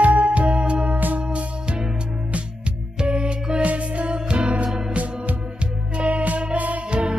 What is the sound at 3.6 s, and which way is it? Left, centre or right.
Music, right.